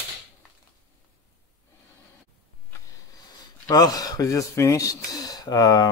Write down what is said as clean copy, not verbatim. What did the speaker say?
Well, we just finished.